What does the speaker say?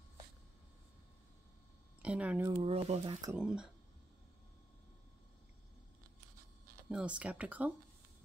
In our new RoboVacuum. A little skeptical.